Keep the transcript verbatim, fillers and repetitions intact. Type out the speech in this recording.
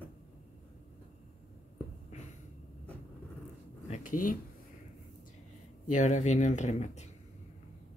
Aquí. Y ahora viene el remate.